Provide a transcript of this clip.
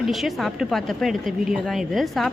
டிஷ்ஷை சாப்பிட்டு பார்த்தப்ப எடுத்த வீடியோ தான் இது.